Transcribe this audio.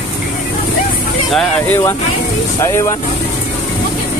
来，I ate one. I ate one.